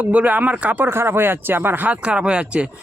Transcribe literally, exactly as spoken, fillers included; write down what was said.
বলবে আমার কাপড় খারাপ হয়ে যাচ্ছে, আমার হাত খারাপ হয়ে যাচ্ছে।